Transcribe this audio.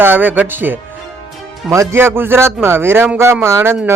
હવે ઘટશે. મધ્ય ગુજરાતમાં વિરમગામ, આણંદ.